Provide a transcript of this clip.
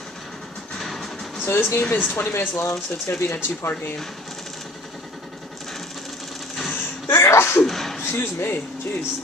So this game is 20 minutes long, so it's going to be in a two-part game. Excuse me, jeez.